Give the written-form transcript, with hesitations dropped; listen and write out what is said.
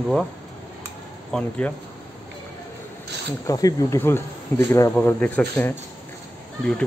हुआ, ऑन किया, काफ़ी ब्यूटीफुल दिख रहा है, आप अगर देख सकते हैं ब्यूटीफुल।